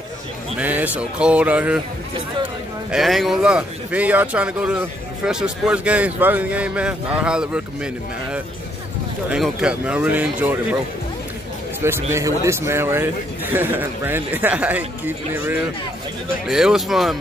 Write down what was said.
Man, it's so cold out here. Hey, I ain't gonna lie. If any of y'all trying to go to professional sports games, Falcons game, man, I highly recommend it, man. I ain't gonna cap, man. I really enjoyed it, bro. Especially being here with this man right here, Brandon. I ain't keeping it real. But yeah, it was fun,